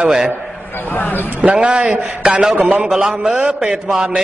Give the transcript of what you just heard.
ហ៎ហ្នឹងហើយកាលនៅកំមុំកន្លោះមើលពេលថ្ម។